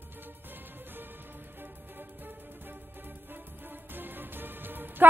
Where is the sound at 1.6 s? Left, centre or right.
Right.